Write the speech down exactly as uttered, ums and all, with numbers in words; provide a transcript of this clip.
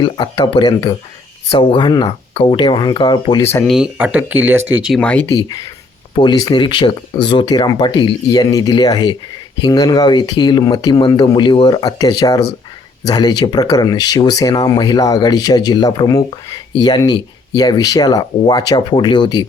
आत्तापर्यंत चौघांना कवठे महांकाळ पोलिसांनी अटक केली असल्याची माहिती पोलीस निरीक्षक ज्योतिराम पाटील यांनी दिली आहे. हिंगणगाव येथील मतिमंद मुलीवर अत्याचार झाल्याचे प्रकरण शिवसेना महिला आघाडीच्या जिल्हाप्रमुख यांनी या विषयाला वाचा फोडली होती.